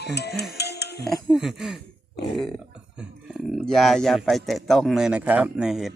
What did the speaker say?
อย่าไปแตะต้องเลยนะครับ ในเหตุ